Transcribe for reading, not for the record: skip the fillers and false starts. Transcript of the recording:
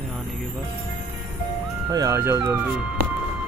आने के बाद। भाई आ जाओ जल्दी।